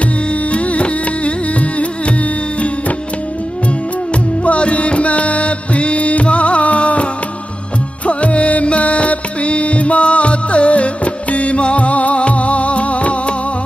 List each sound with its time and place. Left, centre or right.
0.5 s music: left
4.5 s music: left
8.1 s music: left